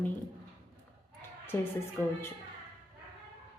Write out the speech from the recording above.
చేసేసుకోవచ్చు.